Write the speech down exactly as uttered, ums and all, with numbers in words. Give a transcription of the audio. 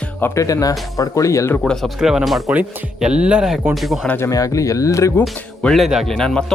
ಅಪ್ಡೇಟನ್ನು ಪಡ್ಕೊಳ್ಳಿ. ಎಲ್ಲರೂ ಕೂಡ ಸಬ್ಸ್ಕ್ರೈಬನ್ನು ಮಾಡ್ಕೊಳ್ಳಿ. ಎಲ್ಲರ ಅಕೌಂಟಿಗೂ ಹಣ ಜಮೆ ಆಗಲಿ, ಎಲ್ರಿಗೂ ಒಳ್ಳೆಯದಾಗಲಿ. ನಾನು ಮತ್ತೆ.